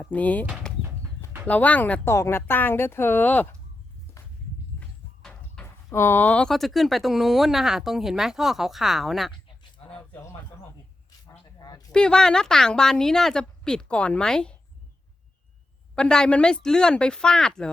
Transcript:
บนี้ ระวังนะตอกนะตั้งเด้อเธอ อ๋อเขาจะขึ้นไปตรงนู้นนะคะตรงเห็นไหมท่อขาวๆน่ะ พี่ว่าหน้าต่างบานนี้น่าจะปิดก่อนไหม บันไดมันไม่เลื่อนไปฟาดเหรอ